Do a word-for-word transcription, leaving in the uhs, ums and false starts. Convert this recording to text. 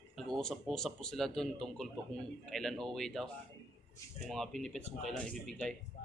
Nag-uusap-usap po sila doon tungkol po kung kailan uwi daw. Yung mga benefits kung kailan ibibigay.